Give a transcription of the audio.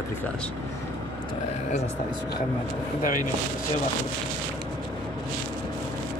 Prikaže. To je, ne znam, stavi su helmet, da vidimo se.